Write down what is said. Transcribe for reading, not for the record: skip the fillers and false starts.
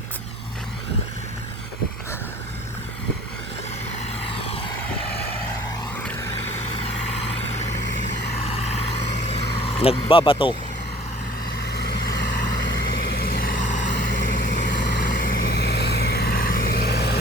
Nagbabato.